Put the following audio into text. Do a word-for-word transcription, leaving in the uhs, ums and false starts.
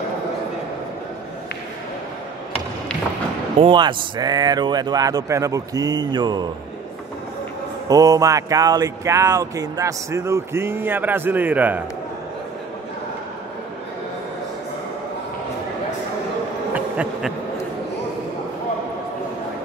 um a zero, Eduardo Pernambuquinho. O Macaulay Culkin da sinuquinha brasileira.